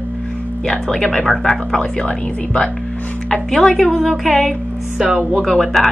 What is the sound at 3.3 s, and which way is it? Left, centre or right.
A woman's voice, centre.